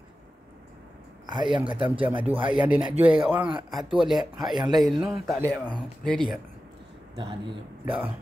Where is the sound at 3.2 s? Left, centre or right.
Centre.